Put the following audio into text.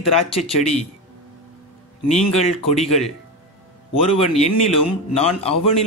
திராட்சை செடி, நீங்கள் கொடிகள். ஒருவன் என்னிலும் நான் அவனிலும்.